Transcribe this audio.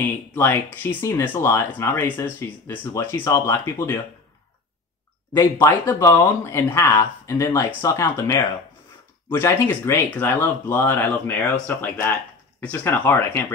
Like, she's seen this a lot. It's not racist. This is what she saw black people do. They bite the bone in half and then, like, suck out the marrow, which I think is great because I love blood, I love marrow, stuff like that. It's just kind of hard. I can't break.